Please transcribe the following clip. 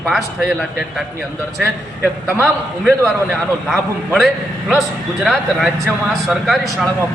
Pass થયેલા TET ટાટની અંદર છે, એ તમામ ઉમેદવારોને આનો લાભ મળે. પ્લસ ગુજરાત રાજ્યમાં સરકારી શાળામાં.